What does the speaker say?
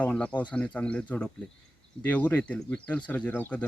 गावांना पावसाने चांगले झोडपले. देऊर येथील विठ्ठल सर्जेराव कदम.